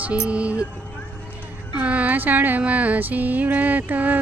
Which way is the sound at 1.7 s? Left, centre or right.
Right.